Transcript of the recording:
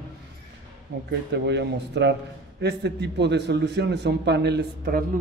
Ok, te voy a mostrar este tipo de soluciones. Son paneles translúcidos.